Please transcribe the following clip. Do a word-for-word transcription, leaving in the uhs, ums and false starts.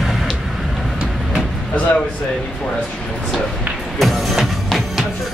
As I always say, it needs more estrogen, so good on her. I'm sure.